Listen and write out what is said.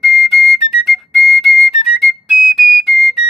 (no speech)